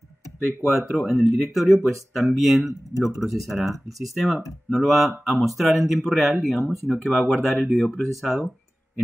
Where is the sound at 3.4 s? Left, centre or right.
Centre.